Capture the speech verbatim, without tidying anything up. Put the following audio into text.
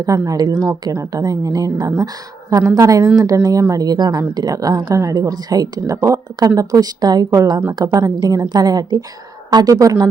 കണ്ണാടിയിൽ നോക്കിയാണ് കേട്ടോ അതെങ്ങനെയുണ്ടെന്ന്. കാരണം തറയിൽ നിന്നിട്ടുണ്ടെങ്കിൽ അമ്പാടിക്ക് കാണാൻ പറ്റില്ല. കണ്ണാടി കുറച്ച് ഹൈറ്റ് ഉണ്ട്. അപ്പോൾ കണ്ടപ്പോൾ ഇഷ്ടമായി, കൊള്ളാമെന്നൊക്കെ പറഞ്ഞിട്ട് ഇങ്ങനെ തലയാട്ടി ആട്ടി. ഒരെണ്ണം.